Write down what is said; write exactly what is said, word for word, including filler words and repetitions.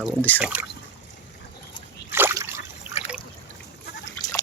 Muqdisho.